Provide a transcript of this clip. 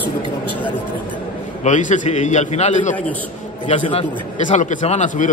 Es lo que vamos a dar el 30. Lo dices y al final es lo años, y al final es a lo que se van a subir.